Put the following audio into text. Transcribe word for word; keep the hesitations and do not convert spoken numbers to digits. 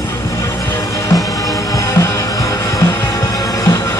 (no speech)